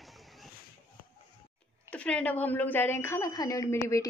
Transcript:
तो फ्रेंड अब हम लोग जा रहे हैं खाना खाने और मेरी बेटी।